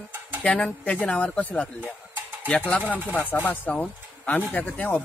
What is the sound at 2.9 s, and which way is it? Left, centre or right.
Speech, left.